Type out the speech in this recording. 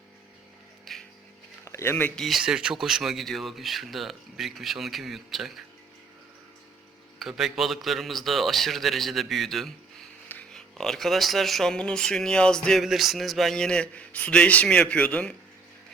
Yemek yiyişleri çok hoşuma gidiyor. Bakın şurada birikmiş, onu kim yutacak? Köpek balıklarımız da aşırı derecede büyüdü. Arkadaşlar, şu an bunun suyu niye az diyebilirsiniz. Ben yeni su değişimi yapıyordum.